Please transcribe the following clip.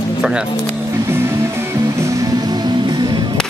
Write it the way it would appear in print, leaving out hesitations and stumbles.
Front half.